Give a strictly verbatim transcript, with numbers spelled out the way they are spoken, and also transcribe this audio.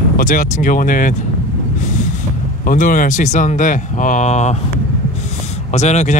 어제 같은 경우는 운동을 갈 수 있었는데 어, 어제는 그냥.